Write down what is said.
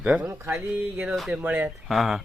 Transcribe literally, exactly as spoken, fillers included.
तर म्हणून खाली गेलो होते मळ्यात. हा हा.